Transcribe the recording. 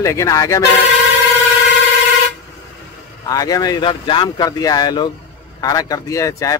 लेकिन आगे में इधर जाम कर दिया है, लोग खड़ा कर दिया है चाय।